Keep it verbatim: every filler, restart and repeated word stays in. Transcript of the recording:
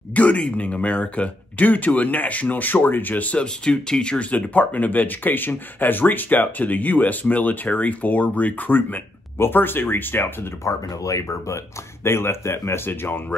Good evening, America. Due to a national shortage of substitute teachers, the Department of Education has reached out to the U S military for recruitment. Well, first they reached out to the Department of Labor, but they left that message on read.